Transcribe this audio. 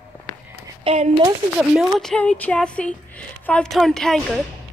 And this is a military chassis 5-ton tanker.